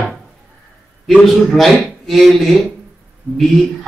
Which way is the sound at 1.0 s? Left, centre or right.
Centre.